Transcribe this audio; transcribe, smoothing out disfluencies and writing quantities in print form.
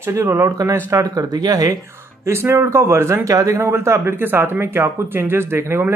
चलिए roll out करना start कर दिया है। इस नए अपडेट का वर्जन क्या देखने को मिलता है, अपडेट के साथ में क्या कुछ चेंजेस देखने को मिले।